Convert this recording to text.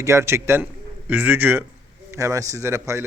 Gerçekten üzücü. Hemen sizlere paylaşayım.